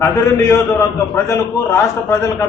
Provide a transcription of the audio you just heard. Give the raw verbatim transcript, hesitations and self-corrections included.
కదిరి నియోజకవర్గ ప్రజలకు, రాష్ట్ర ప్రజలకు.